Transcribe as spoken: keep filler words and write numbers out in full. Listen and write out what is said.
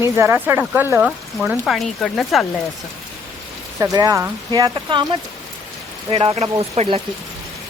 मी जरासं ढकललं म्हणून पाणी इकडनं चाललंय असं सगळ्या. हे आता कामच वेडावाकडा पाऊस पडला की.